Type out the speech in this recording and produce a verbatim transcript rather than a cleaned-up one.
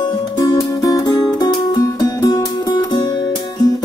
(no speech)